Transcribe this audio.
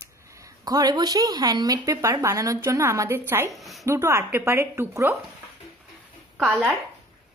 ঘরে বসেই handmade paper বানানোর জন্য আমাদের চাই দুটো আর্ট পেপারের টুকরো, কালার।